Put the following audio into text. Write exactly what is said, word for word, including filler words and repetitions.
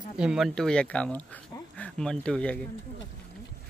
ये मंटू भैया काम है, मंटू भैया के।